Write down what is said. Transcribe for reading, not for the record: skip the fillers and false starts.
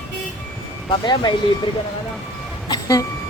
Mamaya may libre ka ng ano.